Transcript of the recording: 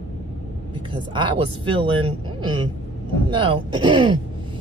Because I was feeling, no.